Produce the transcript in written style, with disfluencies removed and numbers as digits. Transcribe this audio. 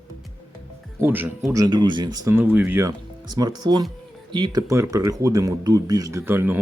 Отже, друзі, встановив я смартфон, і тепер переходимо до більш детального.